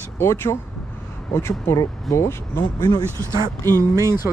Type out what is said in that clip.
8 por 2. No, bueno, esto está inmenso.